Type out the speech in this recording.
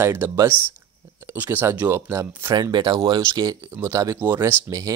The bus, उसके साथ जो अपना फ्रेंड बैठा हुआ है, उसके मुताबिक वो रेस्ट में है।